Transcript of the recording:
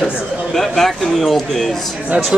Back in the old days. That's